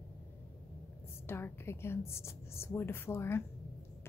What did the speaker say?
It's dark against this wood floor.